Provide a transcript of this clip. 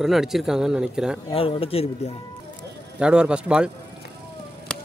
Run அடிச்சிருக்காங்கன்னு நினைக்கிறேன். யார் Vadasery பட்டியா? Third over first ball.